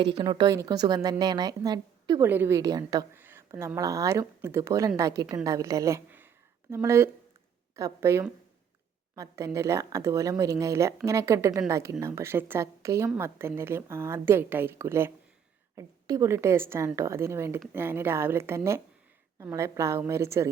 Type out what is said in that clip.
ഇരിക്കണം കേട്ടോ. എനിക്കും സുഖം തന്നെയാണ്. ഇന്ന് അടിപൊളിയൊരു വീഡിയോ ആണ് കേട്ടോ. അപ്പം നമ്മളാരും ഇതുപോലെ ഉണ്ടാക്കിയിട്ടുണ്ടാവില്ല അല്ലേ? നമ്മൾ കപ്പയും മത്തന്റെ ഇല അതുപോലെ മുരിങ്ങയില ഇങ്ങനെയൊക്കെ ഇട്ടിട്ടുണ്ടാക്കിയിട്ടുണ്ടാകും. പക്ഷേ ചക്കയും മത്തന്റെ ഇലയും ആദ്യമായിട്ടായിരിക്കും അല്ലേ? അടിപൊളി ടേസ്റ്റാണ് കേട്ടോ. അതിന് വേണ്ടി ഞാൻ രാവിലെ തന്നെ നമ്മളെ പ്ലാവുമേര് ചെറിയ.